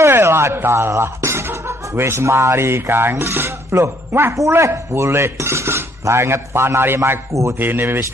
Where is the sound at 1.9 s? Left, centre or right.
Right.